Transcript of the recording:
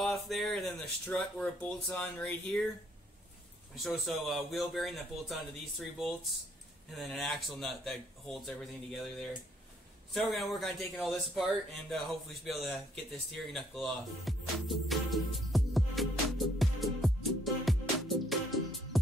Off there, and then the strut where it bolts on right here. There's also a wheel bearing that bolts onto these three bolts, and then an axle nut that holds everything together there. So we're going to work on taking all this apart and hopefully should be able to get this steering knuckle off.